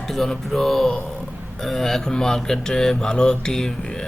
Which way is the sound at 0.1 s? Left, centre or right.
Centre.